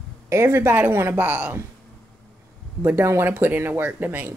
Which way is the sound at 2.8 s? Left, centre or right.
Right.